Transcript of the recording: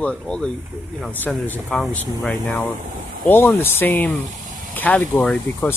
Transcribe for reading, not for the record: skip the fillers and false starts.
All the senators and congressmen right now are all in the same category because.